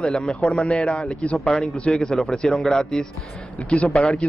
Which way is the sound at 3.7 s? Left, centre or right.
Left.